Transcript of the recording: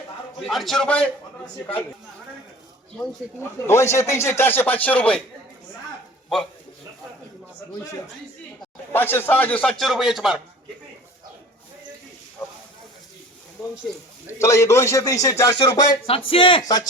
800 रुपये. 200, 300, 400, 500 रुपये. बोल. 500, 600, 700 रुपये एच मार्क. चला, हे 200, 300, 400 रुपये. 700. 700.